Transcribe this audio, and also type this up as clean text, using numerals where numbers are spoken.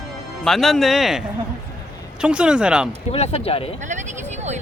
만났네. 총 쏘는 사람. Chi vuole assaggiare?